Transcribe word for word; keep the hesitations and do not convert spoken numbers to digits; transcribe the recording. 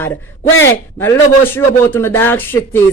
Go I love how she rub out on the dog shit.